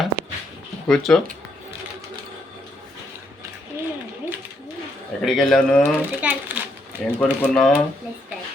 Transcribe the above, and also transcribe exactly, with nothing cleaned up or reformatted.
కూర్చో. ఎక్కడికి వెళ్ళాను? ఏం కొనుక్కున్నావు?